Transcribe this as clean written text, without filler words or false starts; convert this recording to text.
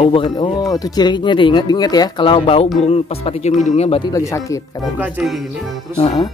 Bau banget. Oh, itu cirinya deh. Ingat ya, kalau bau burung pas pati cium hidungnya berarti lagi sakit. Kata buka aja gini, terus.